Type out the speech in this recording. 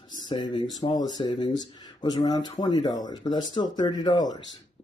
Savings, smallest savings, was around $20, but that's still $30.